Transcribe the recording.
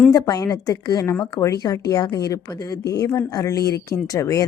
இந்த பயணத்துக்கு நமக்கு வழிகாட்டியாக இருப்பது தேவன் அருளியிருக்கின்ற வேத.